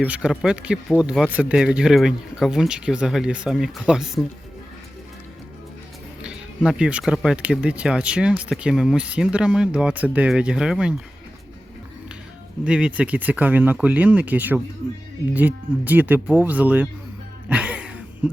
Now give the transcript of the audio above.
Шкарпетки по 29 гривень. Кавунчики взагалі самі класні. Напівшкарпетки дитячі з такими мусіндрами 29 гривень. Дивіться, які цікаві наколінники, щоб діти повзали.